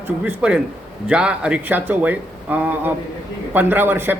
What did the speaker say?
24पर्यंत ज्या रिक्षाचं वय 15 वर्षा.